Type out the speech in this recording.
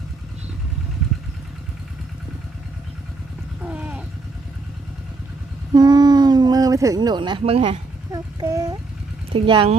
มือไปถึงดอกนะเบิ่งหะ ถึงยาง